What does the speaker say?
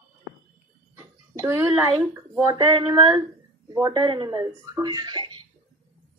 Do you like water animals? Water animals.